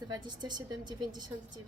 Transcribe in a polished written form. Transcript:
27,99.